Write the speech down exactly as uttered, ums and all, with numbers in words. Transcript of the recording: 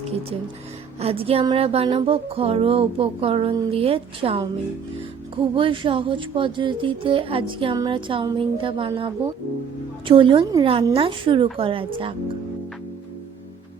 Kitchen. আজকে আমরা বানাবো ঘরোয়া উপকরণ দিয়ে চাউমিন। খুবই সহজ পদ্ধতিতে আজকে আমরা চাউমিনটা বানাবো। চলুন রান্না শুরু করা যাক।